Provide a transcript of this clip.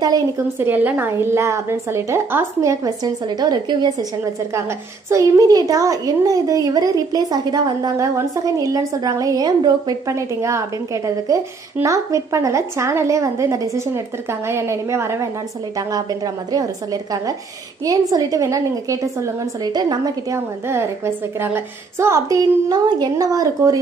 இனிக்கும் சீரியல்ல நான் இல்லை அப்படின்னு சொல்லிட்டு ask me question சொல்லிட்டு ஒரு கியூவியா செஷன் வச்சிருக்காங்க. ஸோ இமீடியட்டா என்ன இது, இவரே ரீப்ளேஸ் ஆகி தான் வந்தாங்க, ஒன் செகண்ட் இல்லைன்னு சொல்றாங்களே, ஏன் ப்ரோ குவிட் பண்ணிட்டீங்க அப்படின்னு கேட்டதுக்கு, நான் குவிட் பண்ணல, சேனலே வந்து இந்த டெசிஷன் எடுத்திருக்காங்க, என்னை இனிமேல் வர வேண்டாம்னு சொல்லிட்டாங்க அப்படின்ற மாதிரி அவர் சொல்லியிருக்காங்க. ஏன்னு சொல்லிட்டு வேணா நீங்க கேட்டு சொல்லுங்கன்னு சொல்லிட்டு நம்ம கிட்டே அவங்க வந்து ரெக்வஸ்ட் வைக்கிறாங்க. ஸோ அப்படின்னா என்னவா இருக்கும்?